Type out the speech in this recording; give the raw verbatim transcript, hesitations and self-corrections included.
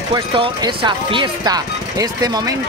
Supuesto, esa fiesta, este momento.